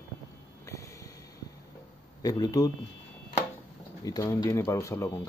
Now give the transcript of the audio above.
Es Bluetooth y también viene para usarlo con